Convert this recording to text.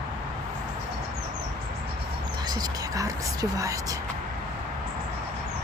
Пташечки як гарно співають.